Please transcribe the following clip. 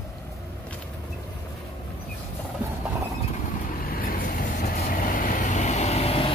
(no speech)